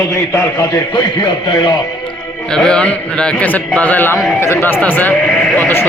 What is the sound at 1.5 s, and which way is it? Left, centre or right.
Speech, left.